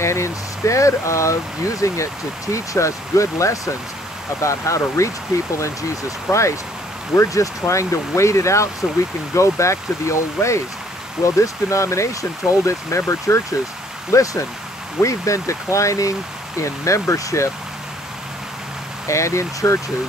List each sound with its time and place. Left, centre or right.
0.0 s speech: left
19.0 s speech: left